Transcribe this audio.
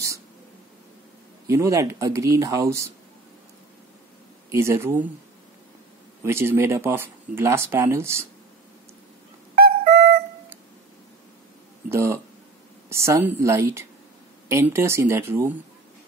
You know that a greenhouse is a room which is made up of glass panels. The sunlight enters in that room.